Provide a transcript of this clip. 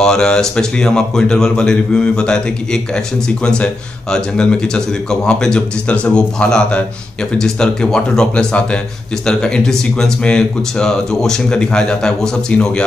और स्पेशली हम आपको इंटरवल वाले रिव्यू में बताए थे कि एक एक्शन सीक्वेंस है जंगल में किच्चा सुदीप का, वहां पे जब जिस तरह से वो भाला आता है या फिर जिस तरह के वाटर ड्रॉपलेट्स आते हैं, जिस तरह का एंट्री सीक्वेंस में कुछ जो ओशन का दिखाया जाता है वो सब सीन हो गया।